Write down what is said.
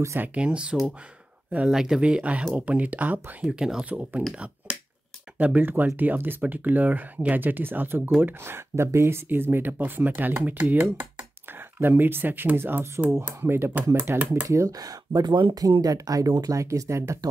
Seconds. So like the way I have opened it up, you can also open it up. The build quality of this particular gadget is also good. The base is made up of metallic material. The mid section is also made up of metallic material. But one thing that I don't like is that the